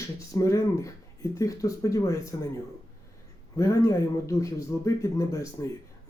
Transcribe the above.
Смиренних і тих, хто сподівається на нього. Виганяємо духів злоби піднебесної.